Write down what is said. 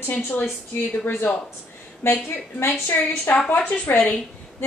Potentially skew the results. Make sure your stopwatch is ready.